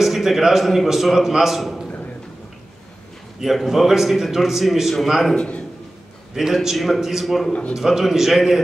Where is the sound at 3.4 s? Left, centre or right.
Centre.